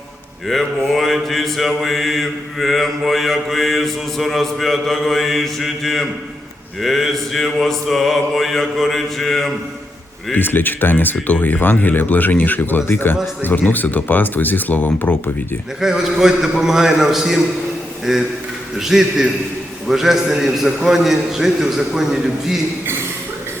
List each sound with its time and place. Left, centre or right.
0.4 s mantra: centre
10.3 s speech: left
15.8 s a man's voice: centre
19.9 s mantra: centre